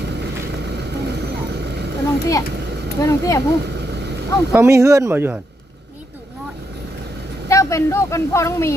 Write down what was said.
เพื่อนน้องเตี้ย เพื่อนน้องเตี้ยผู้ เอ้า เขามีเฮือนบ่อยู่หั่น มีตูบน้อย เจ้าเป็นลูกกันพ่อน้องหมี